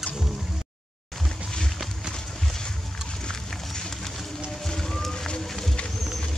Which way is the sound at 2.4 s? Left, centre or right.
Centre.